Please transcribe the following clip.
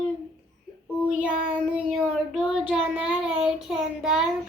Uyanıyordu. Caner erkenden.